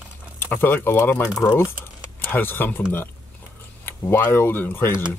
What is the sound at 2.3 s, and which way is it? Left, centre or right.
Speech, left.